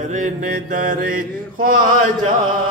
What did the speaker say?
ने दरे ख्वाजा।